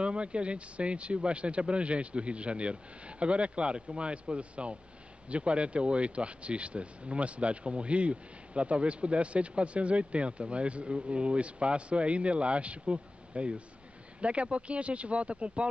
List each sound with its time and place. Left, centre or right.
0.0 s speech: right